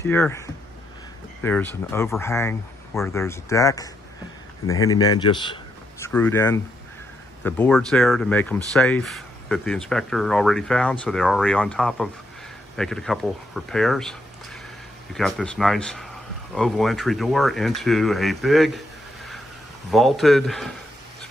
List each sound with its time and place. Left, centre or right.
0.0 s a man's voice: centre
19.9 s speech: centre